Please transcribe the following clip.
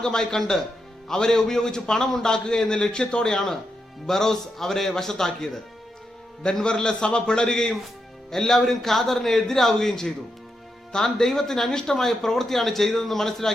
മാർഗമായി കണ്ട് അവരെ ഉപയോഗിച്ച് പണമുണ്ടാക്കുക എന്ന ലക്ഷ്യത്തോടെയാണ് ബറോസ് അവരെ വശത്താക്കിയത്. ഡെൻവറിലെ സഭ പിളരുകയും എല്ലാവരും കാദറിന് എതിരാവുകയും ചെയ്തു. താൻ ദൈവത്തിന് അനിഷ്ടമായ പ്രവൃത്തിയാണ് ചെയ്തതെന്ന് മനസ്സിലാക്കി.